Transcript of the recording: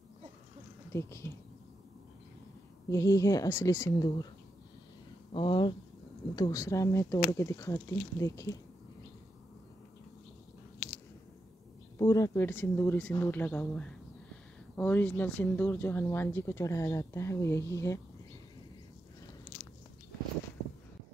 देखिए, यही है असली सिंदूर। और दूसरा मैं तोड़ के दिखाती हूँ। देखिए, पूरा पेड़ सिंदूर ही सिंदूर लगा हुआ है। ओरिजिनल सिंदूर जो हनुमान जी को चढ़ाया जाता है वो यही है।